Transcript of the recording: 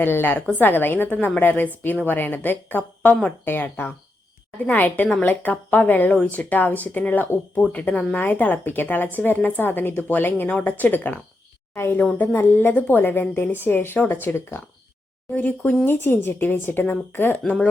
എല്ലാവർക്കും സ്വാഗതം. ഇന്നത്തെ നമ്മുടെ റെസിപ്പി എന്ന് പറയുന്നത് കപ്പ മുട്ടയാട്ടോ. അതിനായിട്ട് നമ്മൾ കപ്പ വെള്ളം ഒഴിച്ചിട്ട് ആവശ്യത്തിനുള്ള ഉപ്പ് ഇട്ടിട്ട് നന്നായി തിളപ്പിക്കുക. തിളച്ച് വരുന്ന സാധനം ഇതുപോലെ ഇങ്ങനെ ഉടച്ചെടുക്കണം. കയ്യിലുകൊണ്ട് നല്ലതുപോലെ വെന്തതിന് ശേഷം ഉടച്ചെടുക്കുക. ഒരു കുഞ്ഞ് ചീഞ്ചട്ടി വെച്ചിട്ട് നമ്മൾ